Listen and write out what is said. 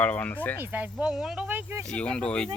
વાળવાનું છે. તૂટી જાય, બહુ ઊંડું વહી ગયું છે. એ ઊંડું વહી ગયું.